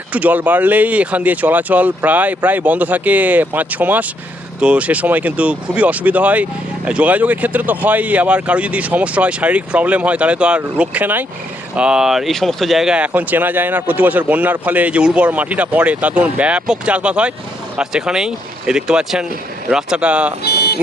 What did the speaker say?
একটু জল বাড়লেই এখান দিয়ে চলাচল প্রায় প্রায় বন্ধ থাকে 5-6 মাস। তো সে সময় কিন্তু খুবই অসুবিধা হয় যোগাযোগের ক্ষেত্রে তো হয়, আবার কারো যদি সমস্যা হয়, শারীরিক প্রবলেম হয়, তাহলে তো আর রক্ষে নাই। আর এই সমস্ত জায়গা এখন চেনা যায় না। প্রতি বছর বন্যার ফলে যে উর্বর মাটিটা পড়ে তার ধরুন ব্যাপক চাষবাস হয়, আর সেখানেই এই দেখতে পাচ্ছেন রাস্তাটা।